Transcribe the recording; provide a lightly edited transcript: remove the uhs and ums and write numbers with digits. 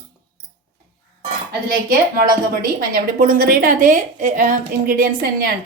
അതിലേക്ക് മുളക് പൊടി, മഞ്ഞൾപ്പൊടി, പുളിങ്കറിയുടെ അതേ ഇൻഗ്രീഡിയൻസ് തന്നെയാണ്.